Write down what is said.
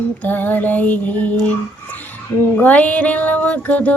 আলাইহিম গায়রিল।